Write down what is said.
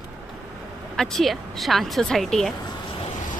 अच्छी है, शांत सोसाइटी है।